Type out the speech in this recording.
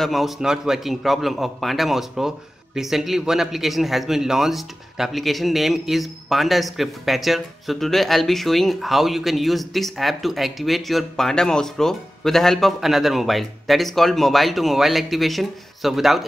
Mouse not working problem of Panda Mouse Pro. Recently one application has been launched. The application name is PandaScript Patcher. So today I'll be showing how you can use this app to activate your Panda Mouse Pro with the help of another mobile. That is called mobile to mobile activation. So without